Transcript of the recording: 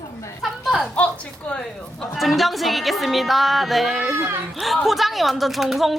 3번. 제 거예요. 증정식 있겠습니다. 네. 포장이 완전 정성.